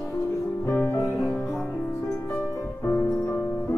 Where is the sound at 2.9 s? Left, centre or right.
Left.